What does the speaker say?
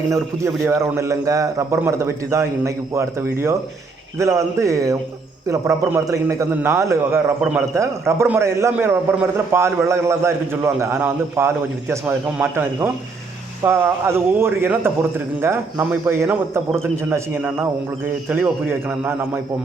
ஒரு புதிய வீடியோ வேறு ஒன்றும் இல்லைங்க, ரப்பர் மரத்தை பற்றி தான் இன்றைக்கி இப்போ அடுத்த வீடியோ. இதில் ரப்பர் மரத்தில் இன்றைக்கி வந்து 4 வகை ரப்பர் மரத்தை, ரப்பர் மரம் எல்லாமே ரப்பர் மரத்தில் பால் வெள்ளை கலராக தான் இருக்குன்னு சொல்லுவாங்க. ஆனால் வந்து பால் கொஞ்சம் வித்தியாசமாக இருக்கும், மாற்றம் இருக்கும். அது ஒவ்வொரு இனத்தை பொறுத்து இருக்குங்க. நம்ம இப்போ இனத்தை பொறுத்துன்னு சொன்னாச்சுங்க என்னென்னா, உங்களுக்கு தெளிவாக புரிய வைக்கணும்னா நம்ம இப்போ